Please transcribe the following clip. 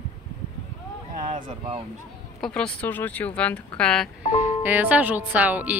A, zerwało mi się. Po prostu rzucił wędkę, zarzucał i